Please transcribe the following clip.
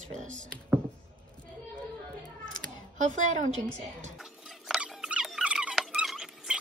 For this. Hopefully I don't jinx it.